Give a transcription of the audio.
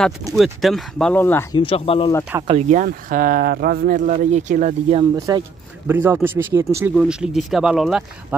Ko'rsatib o'tdim. Balonlar, yumshoq balonlar taqilgan. Razmerlariga keladigan bo'lsak, 165 ga 70 lik 13lik diska balonlar.